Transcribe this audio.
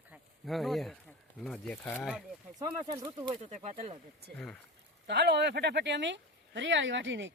હા, એ ન દેખાય. ન દેખાય. ચોમાસાની ઋતુ હોય તો તે વાત અલગ જ છે. તો હાલો, હવે ફટાફટ અમે હરિયાળી વાઢી નાખી.